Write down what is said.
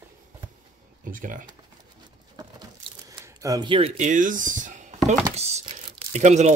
I'm just gonna... Here it is, folks. It comes in a